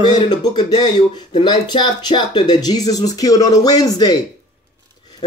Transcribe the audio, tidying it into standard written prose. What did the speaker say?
Read in the book of Daniel, the 9th chapter, that Jesus was killed on a Wednesday.